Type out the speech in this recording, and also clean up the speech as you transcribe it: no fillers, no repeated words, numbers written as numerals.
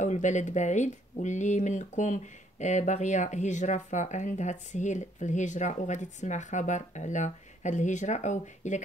او البلد بعيد. واللي منكم باغية هجره فعندها تسهيل في الهجرة وغادي تسمع خبر على هاد الهجرة، او الا.